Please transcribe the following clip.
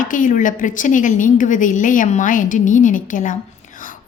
வாழ்க்கையில் உள்ள பிரச்சனைகள் நீங்குவது இல்லை அம்மா என்று நீ நினைக்கலாம்.